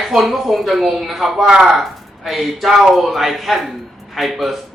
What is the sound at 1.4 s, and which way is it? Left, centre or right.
Speech, centre.